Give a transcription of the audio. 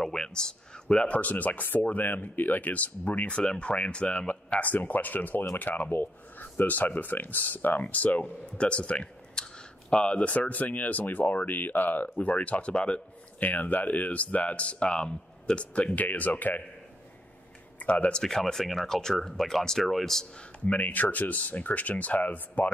of wins, where that person is like for them, like is rooting for them, praying for them, asking them questions, holding them accountable, those type of things. So that's the thing. The third thing is, and we've already talked about it, and that is that that gay is okay. That's become a thing in our culture, like on steroids. Many churches and Christians have bought